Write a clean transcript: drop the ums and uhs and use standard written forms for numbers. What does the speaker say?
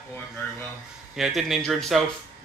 All went very well. Yeah, didn't injure himself.